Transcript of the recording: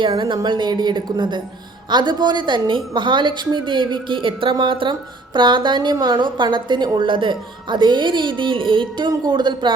നമ്മൾ നേടിയെടുക്കുന്നത്. അതുപോലെ തന്നെ മഹാലക്ഷ്മി ദേവിക്ക് എത്രമാത്രം പ്രാധാന്യമാണോ പണത്തിന് ഉള്ളത്, അതേ രീതിയിൽ ഏറ്റവും കൂടുതൽ.